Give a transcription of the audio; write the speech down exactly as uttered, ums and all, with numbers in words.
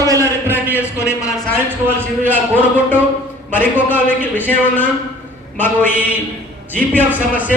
వేళ రిప్రజెంట్ చేసుకొని మనం సాధించుకోవాల్సిందిగా కోరుకుంటూ, మరి ఇంకొక వి- విషయం ఉన్నా, మాకు ఈ జీపీఎఫ్ సమస్య.